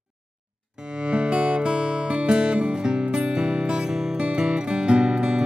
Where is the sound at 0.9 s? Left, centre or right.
Right.